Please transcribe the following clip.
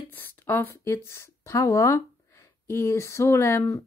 Midst of its power, a solemn